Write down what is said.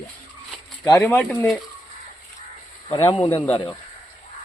കാര്യമായിട്ടിന്ന് പറയാൻ പോകുന്നത് എന്താ അറിയോ?